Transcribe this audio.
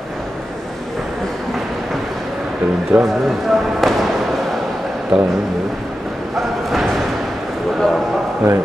Pero entrando, ¿eh? Está ganando, ¿eh?